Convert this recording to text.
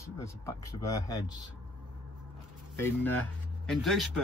There's the backs of our heads in Duisburg.